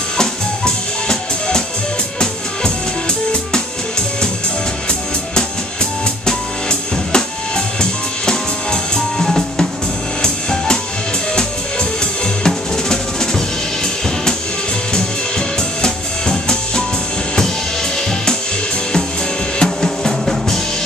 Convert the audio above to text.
(no speech)